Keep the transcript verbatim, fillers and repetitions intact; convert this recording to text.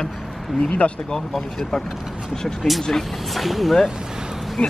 Nie widać tego, chyba że się tak troszeczkę niżej schylimy.